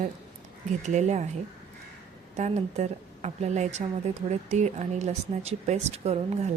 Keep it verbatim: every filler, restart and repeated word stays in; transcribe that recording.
घेतलेले आहे. त्यानंतर आपल्याला याच्यामध्ये थोडे तीळ आणि लसणाची पेस्ट करून घाल.